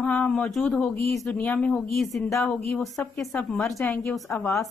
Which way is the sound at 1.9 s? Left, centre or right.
Centre.